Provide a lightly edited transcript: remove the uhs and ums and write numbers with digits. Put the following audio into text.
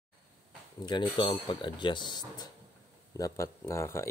Ganito ang pag-adjust. Dapat nakaka